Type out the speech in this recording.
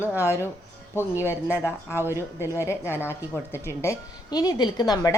ആ ഒരു പൊങ്ങി വരുന്നതാ ആ ഒരു ഇതിൽ വരെ ഞാനാക്കി കൊടുത്തിട്ടുണ്ട്. ഇനി ഇതിലേക്ക് നമ്മുടെ